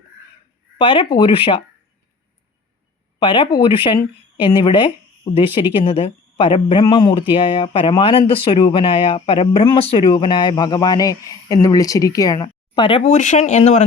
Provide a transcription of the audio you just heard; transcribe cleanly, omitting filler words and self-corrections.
പരപൂരുഷൻ എന്നിവിടെ ഉദ്ദേശിച്ചിരിക്കുന്നത് പരബ്രഹ്മമൂർത്തിയായ പരമാനന്ദ സ്വരൂപനായ പരബ്രഹ്മസ്വരൂപനായ ഭഗവാനെ എന്ന് വിളിച്ചിരിക്കുകയാണ്. പരപുരുഷൻ എന്ന് പറഞ്ഞ.